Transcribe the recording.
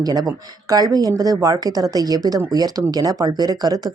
எனவும், கல்வி என்பது வாழ்க்கை தரத்தை எவ்விதம் உயர்த்தும் என பல்வேறு கருத்துக்களை.